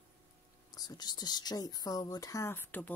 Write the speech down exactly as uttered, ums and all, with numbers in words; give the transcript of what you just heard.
So just a straightforward half double.